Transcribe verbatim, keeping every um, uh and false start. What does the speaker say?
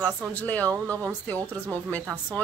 Relação de Leão, não vamos ter outras movimentações.